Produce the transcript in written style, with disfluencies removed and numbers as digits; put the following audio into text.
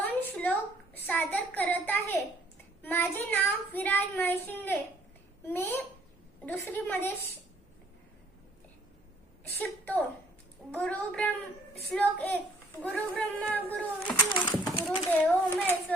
दोन श्लोक सादर करत आहे. माझे नाव विराज महेश शिंदे. मी दुसरीमध्ये शिकतो. श्लोक 1. गुरु ब्रह्मा गुरु विष्णू गुरुदेव महेश्वर.